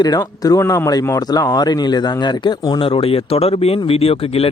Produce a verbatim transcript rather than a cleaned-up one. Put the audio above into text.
இடம் திருவண்ணாமலை மாவட்டத்தில் ஆரணியில் தாங்க இருக்குது. ஓனருடைய தொடர்பு எண் வீடியோக்கு கீழே.